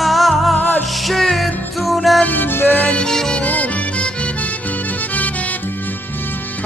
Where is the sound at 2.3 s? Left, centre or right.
Left.